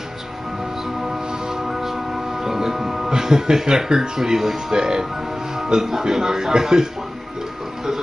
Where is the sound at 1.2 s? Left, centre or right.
Right.